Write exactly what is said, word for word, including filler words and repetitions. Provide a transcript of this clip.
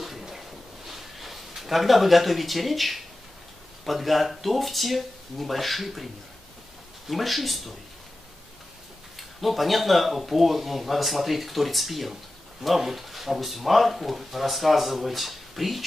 Пример. Когда вы готовите речь, подготовьте небольшие примеры, небольшие истории. Ну, понятно, по, ну, надо смотреть, кто реципиент. Да, вот, допустим, Марку рассказывать притчу.